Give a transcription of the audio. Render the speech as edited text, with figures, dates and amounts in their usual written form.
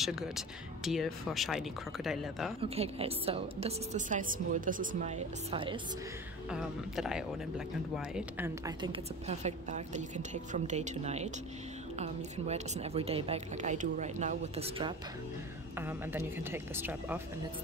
A good deal for shiny crocodile leather. Okay guys, so this is the size small. This is my size that I own in black and white, and I think it's a perfect bag that you can take from day to night. You can wear it as an everyday bag like I do right now with the strap, and then you can take the strap off and it's